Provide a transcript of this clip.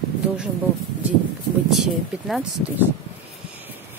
Должен был день быть 15-й.